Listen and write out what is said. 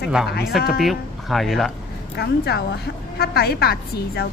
藍色嘅錶係啦。咁就黑黑底白字就。